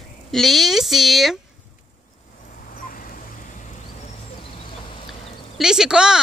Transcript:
Лиси! Лисико!